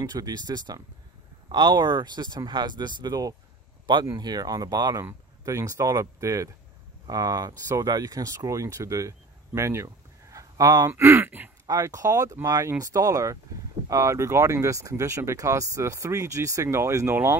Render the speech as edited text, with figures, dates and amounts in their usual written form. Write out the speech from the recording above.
Into the system. Our system has this little button here on the bottom the installer did, so that you can scroll into the menu. I called my installer regarding this condition because the 3G signal is no longer.